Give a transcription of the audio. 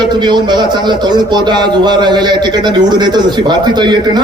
तुम्ही येऊन बघा, चांगला तरुण पोरगा आज उभा राहिलेला आहे, तिकडनं निवडून येतो, जशी भारतीताई येते ना.